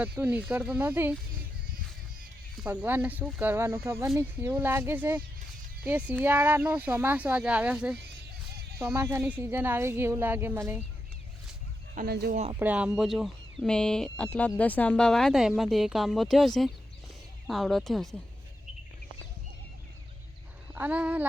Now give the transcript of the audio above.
તું નીકળતો નથી. ભગવાનને શું કરવાનું ખબર નહીં. એવું લાગે છે કે શિયાળાનો ચોમાસો આજ આવ્યો છે, ચોમાસાની સિઝન આવી ગઈ એવું લાગે મને. અને જો આપણે આંબો, જો મેં આટલા 10 આંબા વાવ્યા હતા, એમાંથી એક આંબો થયો છે, આવડો થયો છે. અને.